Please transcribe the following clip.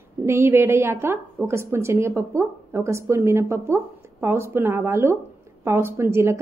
నెయ్యి వేడయ్యాక 1 స్పూన్ శనగపప్పు, 1 స్పూన్ మినపప్పు, పావు స్పూన్ ఆవాలు, పావు స్పూన్ జీలకర్ర.